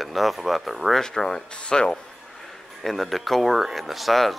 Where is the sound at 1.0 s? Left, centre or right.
Centre.